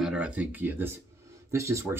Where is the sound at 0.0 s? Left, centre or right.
Centre.